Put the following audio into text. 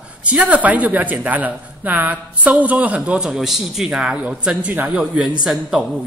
其他的反应就比较简单了。那生物中有很多种，有细菌啊，有真菌啊，又有原生动物。